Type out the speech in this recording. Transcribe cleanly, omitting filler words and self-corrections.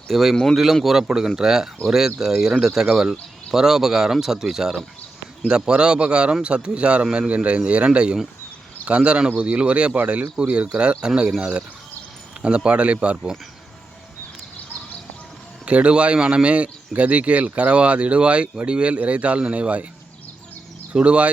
இவை மூன்றிலும் கூறப்படுகின்ற ஒரே இரண்டு தகவல் பரோபகாரம், சத்விசாரம். இந்த பரோபகாரம், சத்விசாரம் என்கின்ற இந்த இரண்டையும் கந்தர் அனுபூதியில் ஒரே பாடலில் கூறியிருக்கிறார் அருணகிரிநாதர். அந்த பாடலை பார்ப்போம். கெடுவாய் மனமே கதிகேல் கரவாதிடுவாய் வடிவேல் இறைத்தால் நினைவாய் சுடுவாய்.